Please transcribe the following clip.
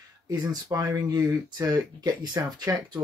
Is inspiring you to get yourself checked.